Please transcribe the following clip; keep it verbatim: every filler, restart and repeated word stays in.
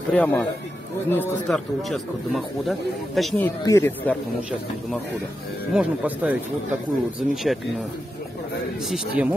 Прямо вместо стартового участка дымохода, точнее перед стартовым участком дымохода, можно поставить вот такую вот замечательную систему.